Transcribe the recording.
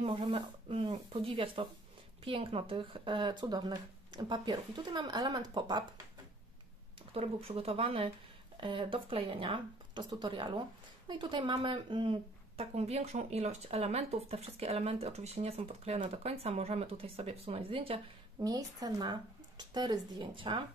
Możemy podziwiać to piękno tych cudownych papierów. I tutaj mamy element pop-up, który był przygotowany do wklejenia podczas tutorialu. No i tutaj mamy taką większą ilość elementów. Te wszystkie elementy oczywiście nie są podklejone do końca. Możemy tutaj sobie wsunąć zdjęcie. Miejsce na 4 zdjęcia.